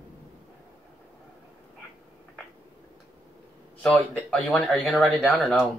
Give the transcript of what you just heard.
So are you gonna write it down or no?